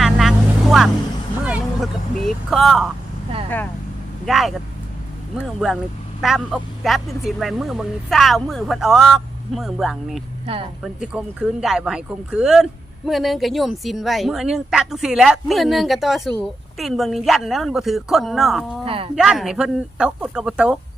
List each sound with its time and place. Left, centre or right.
0.0 s vehicle: centre
1.5 s speech: centre
4.3 s speech: centre
5.5 s speech: centre
10.4 s speech: right
10.8 s speech: centre
18.9 s speech: right
19.1 s speech: centre